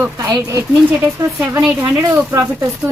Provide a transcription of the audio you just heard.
ఎటు నుంచి ఎటు 700-800 ప్రాఫిట్ వస్తుంది.